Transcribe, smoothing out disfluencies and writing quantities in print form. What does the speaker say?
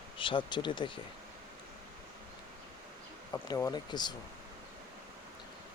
সাতছড়ি থেকে আপনি অনেক কিছু।